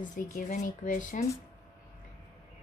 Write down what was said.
Is the given equation.